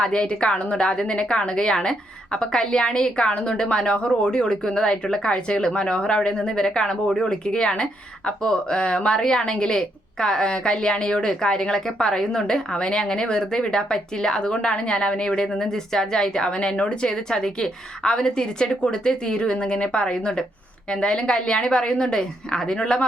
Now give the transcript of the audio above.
ആദ്യമായിട്ട് കാണുന്നുണ്ട്, ആദ്യം തന്നെ കാണുകയാണ്. അപ്പൊ കല്യാണി കാണുന്നുണ്ട് മനോഹർ ഓടി ഒളിക്കുന്നതായിട്ടുള്ള കാഴ്ചകൾ. മനോഹർ അവിടെ നിന്ന് ഇവരെ കാണുമ്പോൾ ഓടി ഒളിക്കുകയാണ്. അപ്പോൾ മറിയാണെങ്കിൽ കല്യാണിയോട് കാര്യങ്ങളൊക്കെ പറയുന്നുണ്ട്. അവനെ അങ്ങനെ വെറുതെ വിടാൻ പറ്റില്ല, അതുകൊണ്ടാണ് ഞാൻ അവനെ ഇവിടെ നിന്ന് ഡിസ്ചാർജ് ആയിട്ട് അവൻ എന്നോട് ചെയ്ത ചതിക്ക് അവന് തിരിച്ചടി കൊടുത്തേ തീരൂ എന്നിങ്ങനെ പറയുന്നുണ്ട്. എന്തായാലും കല്യാണി പറയുന്നുണ്ട് അതിനുള്ള